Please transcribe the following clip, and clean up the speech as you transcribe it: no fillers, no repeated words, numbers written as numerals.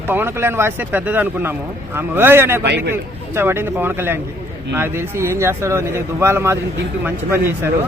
పవన్ కళ్యాణ్ వాయిస్తే పెద్దది అనుకున్నాము, ఆమె ఓయ్ అనే కొందికి పడింది పవన్ కళ్యాణ్కి. నాకు తెలిసి ఏం చేస్తాడో నిజంగా దువ్వాడ మాదిరిని దింపి మంచి పని చేశారు.